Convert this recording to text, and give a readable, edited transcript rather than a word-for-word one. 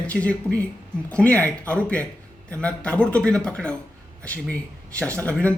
त्यांचे जे कुणी खुनी आहेत, आरोपी आहेत, त्यांना ताबडतोबीनं पकडावं अशी मी शासनाला विनंती.